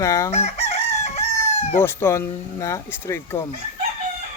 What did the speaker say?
Ng Boston na straight comb.